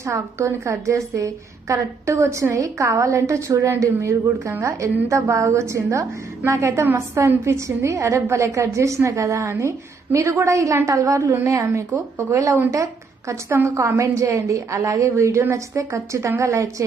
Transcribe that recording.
చాక్తోని cut చేస్తే కరెక్ట్గా వచ్చినాయి. కావాలంటే చూడండి మీరు కూడా ఎంత బాగా వచ్చిందో. నాకైతే మస్తు అనిపించింది, అరే భలే కట్ చేసిన కదా అని. మీరు కూడా ఇలాంటి అలవాట్లు ఉన్నాయా మీకు? ఒకవేళ ఉంటే ఖచ్చితంగా కామెంట్ చేయండి. అలాగే వీడియో నచ్చితే ఖచ్చితంగా లైక్ చేయండి.